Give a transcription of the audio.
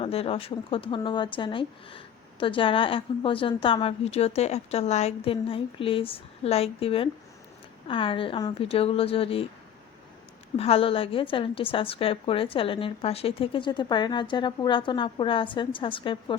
আপনাদের অসংখ্য ধন্যবাদ জানাই। তো যারা এখন পর্যন্ত আমার ভিডিওতে একটা লাইক দেন নাই, প্লিজ লাইক দিবেন। আর আমার ভিডিওগুলো যদি ভালো লাগে চ্যানেলটি সাবস্ক্রাইব করে চ্যানেলের পাশেই থেকে যেতে পারেন। আর যারা পুরাতন আপুরা আছেন, সাবস্ক্রাইব।